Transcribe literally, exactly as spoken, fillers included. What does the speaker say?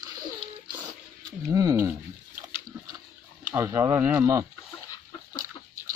Ừ. Ở sao đó nhá mà.